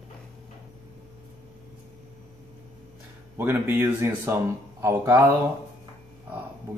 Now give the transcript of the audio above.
We're going to be using some avocado. We're